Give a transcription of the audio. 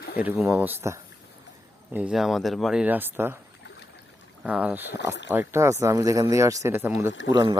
এরকম অবস্থা। এই যে আমাদের বাড়ির রাস্তা, আর আরেকটা আছে, আমি যেখান দিয়ে আসছি এটা আমাদের পুরান।